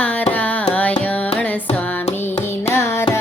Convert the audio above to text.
Narayan Swami.